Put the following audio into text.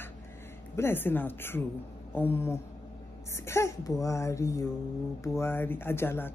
E be like say na true. Omo. Hey, Buhari, oh, Buhari, Ajala.